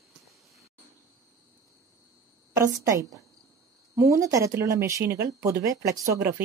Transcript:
Press type. മൂന്ന് തരത്തിലുള്ള മെഷീനുകൾ പൊതുവെ ഫ്ലെക്സോഗ്രഫി.